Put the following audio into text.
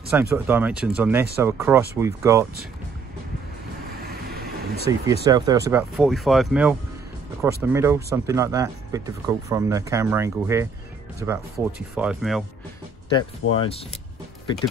Same sort of dimensions on this. So across we've got, you can see for yourself there, it's about 45 mil across the middle, something like that. A bit difficult from the camera angle here. It's about 45 mil. Depth wise, a bit